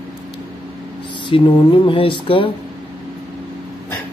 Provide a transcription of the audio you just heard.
Synonym है इसका।